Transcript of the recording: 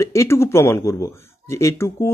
এটুকু প্রমাণ করব যে এটুকু।